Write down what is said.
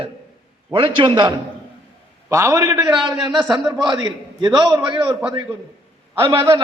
உழைச்சி வந்தாலும் இப்போ அவர்கிட்ட இருக்கிற ஆளுங்க என்ன சந்தர்ப்பவாதிகள், ஏதோ ஒரு வகையில் ஒரு பதவிக்கு வந்து அது மாதிரி தான்.